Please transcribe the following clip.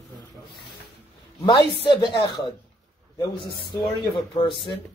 Maaseh be'echad. There was a story of a person.